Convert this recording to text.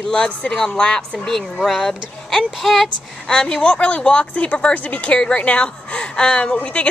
He loves sitting on laps and being rubbed and pet. He won't really walk, so he prefers to be carried right now. We think